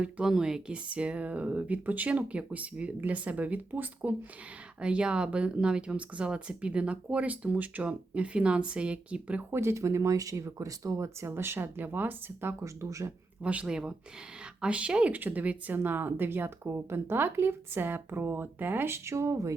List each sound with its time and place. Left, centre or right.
0.0 s speech: centre
9.5 s speech: right
11.3 s speech: right
12.6 s speech: right
13.4 s speech: right